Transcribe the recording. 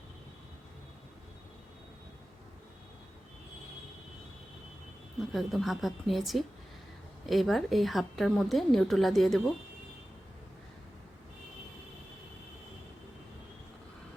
একদম half half নিয়েছি। এবার এই হাফটার মধ্যে নিউটেলা দিয়ে দেব।